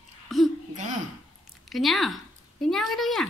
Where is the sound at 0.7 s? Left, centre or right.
Centre.